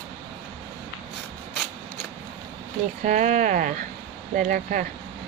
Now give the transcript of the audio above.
นี่ค่ะ ได้แล้วค่ะ